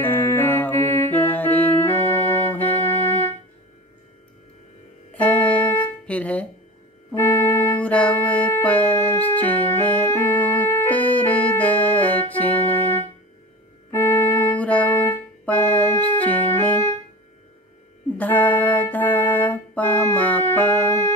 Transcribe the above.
लगाओ प्यारे मोहन। फिर है पूरब पश्चिम उत्तर दक्षिण, पूरब पश्चिम धा धा पा मा पा।